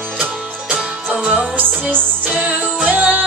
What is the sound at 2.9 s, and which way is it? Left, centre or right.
Music, right.